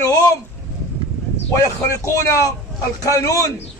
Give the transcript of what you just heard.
ويخرقون القانون.